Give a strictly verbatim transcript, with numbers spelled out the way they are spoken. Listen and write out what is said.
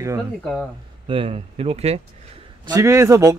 지금. 그러니까. 네, 이렇게 집에서 먹.